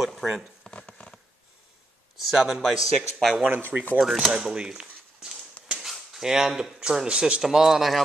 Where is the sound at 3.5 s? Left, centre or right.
Right.